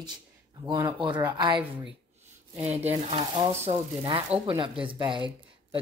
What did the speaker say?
I'm going to order an ivory. And then I also did not open up this bag, but